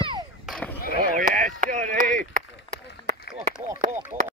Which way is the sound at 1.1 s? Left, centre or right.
Right.